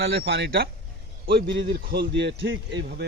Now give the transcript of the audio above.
ক্যানালের পানিটা ওই ব্রিজের খোল দিয়ে ঠিক এইভাবে।